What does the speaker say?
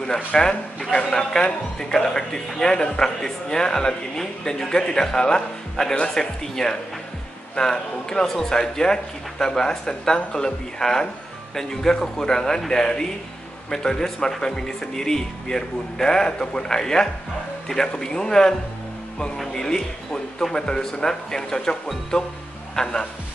Gunakan dikarenakan tingkat efektifnya dan praktisnya alat ini, dan juga tidak kalah adalah safety-nya. Nah, mungkin langsung saja kita bahas tentang kelebihan dan juga kekurangan dari metode Smart Clamp ini sendiri, biar bunda ataupun ayah tidak kebingungan memilih untuk metode sunat yang cocok untuk anak.